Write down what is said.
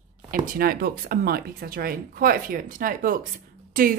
empty notebooks. I might be exaggerating, quite a few empty notebooks. Do